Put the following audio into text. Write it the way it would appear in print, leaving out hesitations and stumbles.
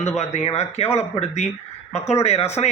வந்து பார்த்தீங்கன்னா கேவலப்படுத்தி மக்களுடைய ரசனை.